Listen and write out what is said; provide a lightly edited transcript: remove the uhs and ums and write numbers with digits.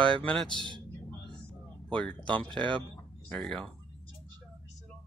5 minutes. Pull your thumb tab. There you go.